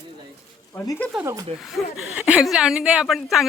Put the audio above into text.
अनिकेत दादा कुठे? श्रावणी ताई, आपण चांगलं.